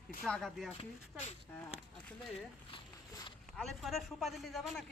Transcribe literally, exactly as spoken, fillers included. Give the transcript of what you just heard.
একটু আগা দিয়ে আসি। হ্যাঁ, আসলে আলেপ করে সোপা দিলে যাবে নাকি?